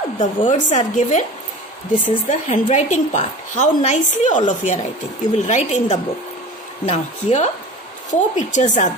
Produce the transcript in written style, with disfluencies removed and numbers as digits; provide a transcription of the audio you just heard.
The words are given. This is the handwriting part. How nicely all of you are writing. You will write in the book. Now here, four pictures are